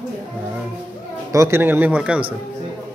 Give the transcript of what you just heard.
Ah, ¿todos tienen el mismo alcance? Sí.